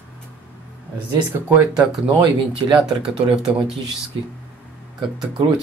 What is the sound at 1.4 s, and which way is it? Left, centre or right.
Speech, centre.